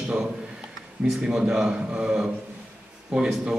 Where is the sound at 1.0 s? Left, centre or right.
Centre.